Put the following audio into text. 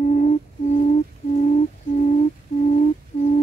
(no speech)